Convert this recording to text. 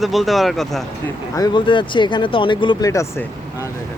তো বলতে পারার কথা। আমি বলতে যাচ্ছি এখানে তো অনেকগুলো প্লেট আছে। হ্যাঁ, দেখেন।